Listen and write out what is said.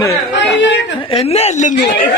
എന്നെ അല്ലെന്ന്.